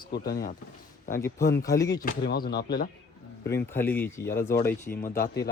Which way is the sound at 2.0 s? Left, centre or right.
Left.